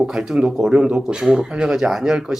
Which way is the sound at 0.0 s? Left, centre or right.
Centre.